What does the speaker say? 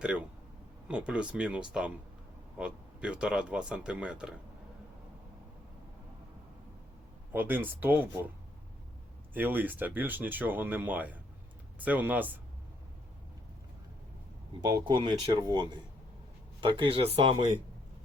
Ну, плюс-мінус там от 1,5-2 см. Один стовбур і листя, більш нічого немає. Це у нас балконний червоний. Такий же самий.